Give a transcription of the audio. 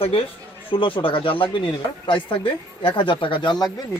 থাকবে 1600 টাকা, যার লাগবে নিয়ে নেবেন। প্রাইস থাকবে 1000 টাকা, যার লাগবে।